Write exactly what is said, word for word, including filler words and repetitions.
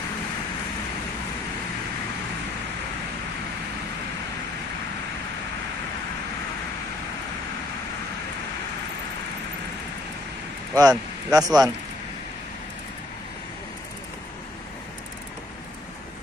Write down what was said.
One. Last one.